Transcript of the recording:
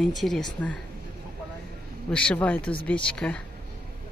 Интересно. Вышивает узбечка.